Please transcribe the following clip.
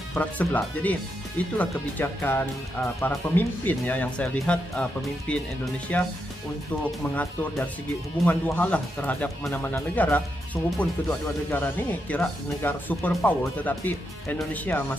Berat sebelah. Jadi itulah kebijakan para pemimpin ya, yang saya lihat pemimpin Indonesia untuk mengatur dari segi hubungan dua hala terhadap mana-mana negara. Sungguh pun kedua-dua negara ni kira negara superpower, tetapi Indonesia masih